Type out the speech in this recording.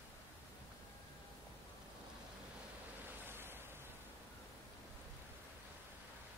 (no speech)